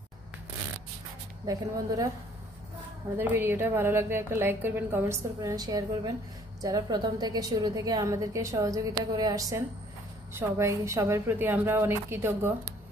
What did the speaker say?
দেখেন বন্ধুরা, আমাদের ভিডিওটা ভালো লাগলে একটা লাইক করবেন, কমেন্টস করবেন, শেয়ার করবেন। যারা প্রথম থেকে শুরু থেকে আমাদেরকে সহযোগিতা করে আসছেন সবার প্রতি আমরা অনেক কৃতজ্ঞ।